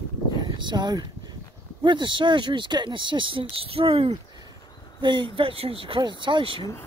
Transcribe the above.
So with the surgeries getting assistance through the Veterans Accreditation.